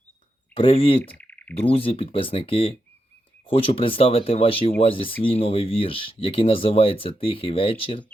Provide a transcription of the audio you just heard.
Привіт, друзі, підписники. Хочу представити вашій увазі свій новий вірш, який називається «Тихий вечір».